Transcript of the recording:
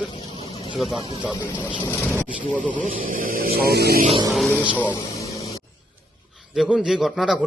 সেটা তা খুব তাড়াতাড়ি পাশ হবে। বিষ্ণুপদ ঘোষ, শহর কংগ্রেসের সভাপতি। দেখুন, যে ঘটনাটা।